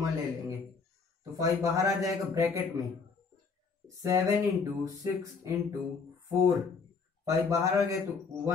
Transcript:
ले लेंगे तो 5 बाहर आ जाएगा, ब्रैकेट में 7 into 6 into 4, 5 बाहर आ गया तो